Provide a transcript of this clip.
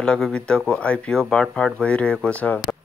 लघुवित्तको IPO बाँडफाँड भइरहेको छ।